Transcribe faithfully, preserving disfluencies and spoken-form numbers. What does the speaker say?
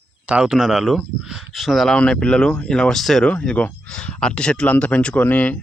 తాగుతున్నారు వాళ్ళు. సో ఎలా ఉన్నాయి పిల్లలు ఇలా వస్తారు. ఇగో అరటి చెట్లు అంతా పెంచుకొని.